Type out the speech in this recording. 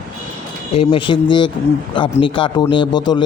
এই মেশিন দিয়ে আপনি কার্টুনে, বোতলে।